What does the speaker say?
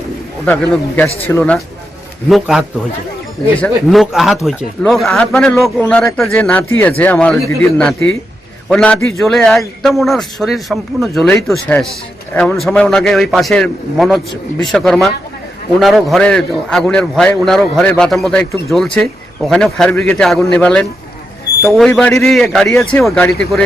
ওটা কিন্তু গ্যাস ছিল না। লোক আহত হয়েছে? জি স্যার। লোক আহত হয়েছে? লোক আহত মানে লোক, ওনার একটা যে নাতি আছে, আমার দিদির নাতি, ও নাতি জ্বলে একদম ওনার শরীর সম্পূর্ণ জ্বলেই তো শেষ। এমন সময় ওনাকে ওই পাশের মনোজ বিশ্বকর্মা, ওনারও ঘরে আগুনের ভয়, ওনারও ঘরে বাতাম বোধহয় একটু জ্বলছে, ওখানেও ফায়ার ব্রিগেডে আগুন নেভালেন। তো ওই বাড়িরই গাড়ি আছে, ওই গাড়িতে করে।